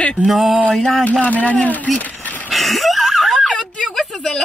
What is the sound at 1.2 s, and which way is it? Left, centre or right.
Speech, left.